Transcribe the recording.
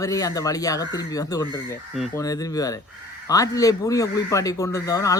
அவரே அந்த வழியாக திரும்பி வந்து கொண்டிருந்தேன். போன திரும்பி வர ஆற்றிலே பூனிய குளிப்பாட்டி கொண்டிருந்தவன்.